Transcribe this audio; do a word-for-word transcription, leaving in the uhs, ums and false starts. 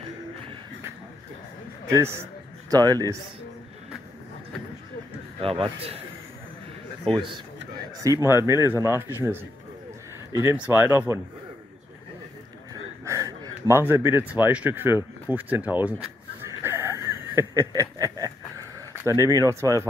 Das Teil ist Rabatt aus. sieben Komma fünf Mille ist er nachgeschmissen. Ich nehme zwei davon. Machen Sie bitte zwei Stück für fünfzehntausend. Dann nehme ich noch zwei.